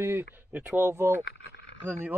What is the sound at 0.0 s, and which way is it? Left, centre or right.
Speech, right.